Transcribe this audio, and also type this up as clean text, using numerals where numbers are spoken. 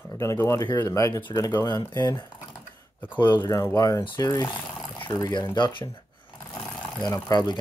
are going to go under here. The magnets are going to go in. The coils are going to wire in series. Make sure we get induction. And then I'm probably